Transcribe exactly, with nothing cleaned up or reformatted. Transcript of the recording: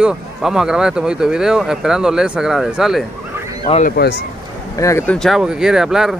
Vamos a grabar este bonito video, esperando les agrade, ¿sale? Órale pues. Mira, aquí está un chavo que quiere hablar.